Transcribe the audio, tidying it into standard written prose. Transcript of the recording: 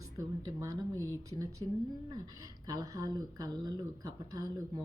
చూస్తూ ఉంటే మనము ఈ చిన్న చిన్న కలహాలు, కళ్ళలు, కపటాలు,